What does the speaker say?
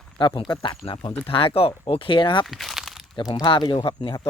แล้วผมก็ตัดนะผลสุดท้ายก็โอเคนะครับ เดี๋ยวผมพาไปดูครับนี่ครับ